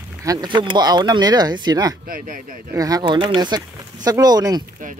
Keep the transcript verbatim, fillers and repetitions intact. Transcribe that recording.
หักซุ่มบ่เอาน้ำนี้เด้อสินะ ได้ได้ได้ได้ เออหักออกน้ำนี้สักสักโลหนึ่ง ได้。